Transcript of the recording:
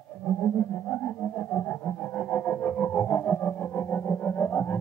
(no speech)